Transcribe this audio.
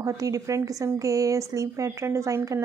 बहुत ही डिफरेंट किस्म के sleeve pattern design करना।